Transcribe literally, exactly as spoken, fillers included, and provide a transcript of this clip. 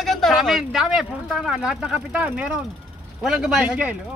Sa amin, dami, puta na, lahat ng kapitan, meron. Walang gumaya sa Jingle, oh.